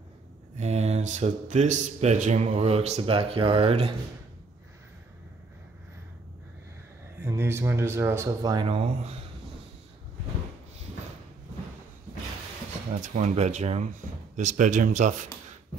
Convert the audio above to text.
And so this bedroom overlooks the backyard. And these windows are also vinyl. So that's one bedroom. This bedroom's off.